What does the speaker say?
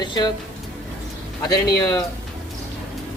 दर्शक आदरणीय.